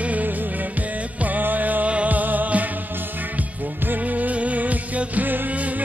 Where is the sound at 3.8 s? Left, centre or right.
Right.